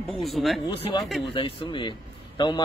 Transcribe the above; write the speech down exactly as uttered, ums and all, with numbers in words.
Abuso, né? O uso e o abuso, é isso mesmo. Então,